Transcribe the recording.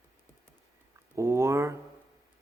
Or.